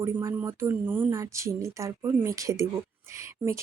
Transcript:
পরিমাণ মতো নুন আর চিনি, তারপর মেখে দেবো। মেখে।